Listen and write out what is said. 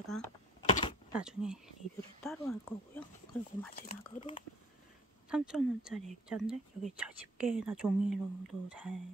제가 나중에 리뷰를 따로 할 거고요. 그리고 마지막으로 3,000원짜리 액자인데 여기 집게나 종이로도 잘.